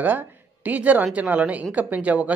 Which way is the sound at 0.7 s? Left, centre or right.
Right.